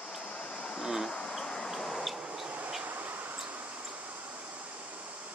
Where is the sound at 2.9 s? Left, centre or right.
Right.